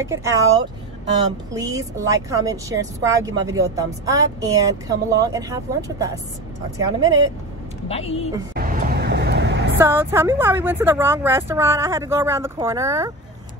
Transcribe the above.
Check it out. Please like, comment, share, and subscribe. Give my video a thumbs up and come along and have lunch with us. Talk to y'all in a minute. Bye. So tell me why we went to the wrong restaurant. I had to go around the corner.